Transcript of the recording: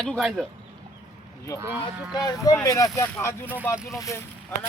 કાજુ ખાય છે. કાજુ ખાય કોણ મેરા છે? કાજુનો બાજુનો બે. અને.